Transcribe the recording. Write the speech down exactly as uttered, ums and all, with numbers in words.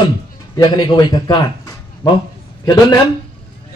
Ya kani ko wai kakat. Mo? Pia don nem?